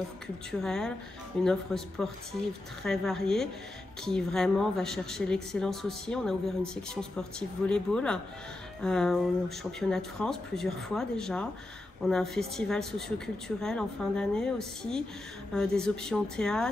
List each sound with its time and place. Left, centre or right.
0.5 s a woman's voice: centre